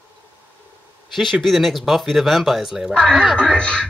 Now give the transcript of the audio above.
She should be the next Buffy the Vampire Slayer, right?